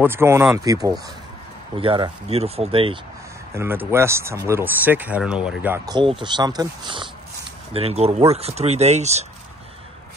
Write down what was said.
What's going on, people? We got a beautiful day in the Midwest. I'm a little sick. I don't know what I got, cold or something. Didn't go to work for 3 days.